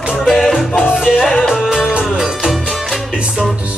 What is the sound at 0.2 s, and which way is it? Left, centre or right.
Music, centre.